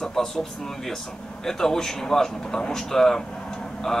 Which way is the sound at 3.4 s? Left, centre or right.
Centre.